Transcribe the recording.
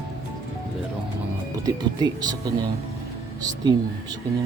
Merong mga puti-puti sa kanyang stem, sa kanyang.